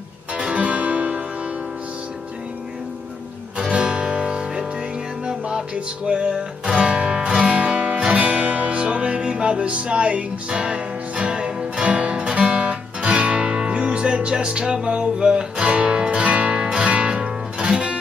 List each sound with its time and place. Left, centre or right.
0.4 s music: right
3.5 s music: right
6.0 s music: right
7.5 s music: right
8.7 s music: right